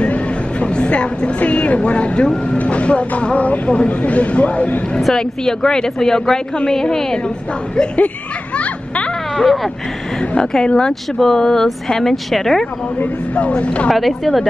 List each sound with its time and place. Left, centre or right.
0.0 s speech: left
5.0 s a woman's voice: centre
8.5 s a sound: left
10.3 s a woman's voice: centre
13.0 s speech: left
13.8 s a woman's voice: centre